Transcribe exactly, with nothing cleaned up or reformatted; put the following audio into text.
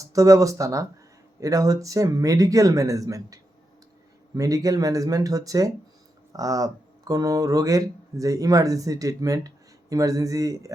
স্বাস্থ্য ব্যবস্থা না, এটা হচ্ছে medical management. Medical management হচ্ছে কোনো রোগের যে emergency treatment, emergency.